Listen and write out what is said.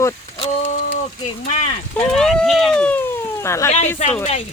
โอ้เก่งมากตลาดแห้ง น่ารักที่สุด ยายสั่งได้